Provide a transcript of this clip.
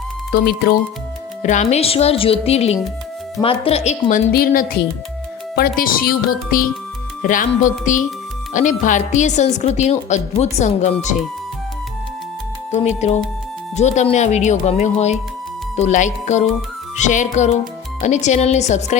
તો મિત્રો, રામેશ્વર જ્યોતિર્લિંગ માત્ર એક મંદિર નથી, પણ તે શિવ ભક્તિ, રામ ભક્તિ અને ભારતીય સંસ્કૃતિનું અદ્ભુત સંગમ છે. તો મિત્રો, જો તમને આ વિડીયો ગમ્યો હોય તો લાઈક કરો, શેર કરો અને ચેનલને સબસ્ક્રાઈબ.